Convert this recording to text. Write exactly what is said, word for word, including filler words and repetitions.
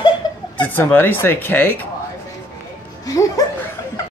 Did somebody say cake?